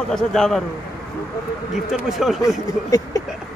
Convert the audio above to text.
তাৰপিছত যাম আৰু গিফ্টৰ পইচা ওলাব লাগিব।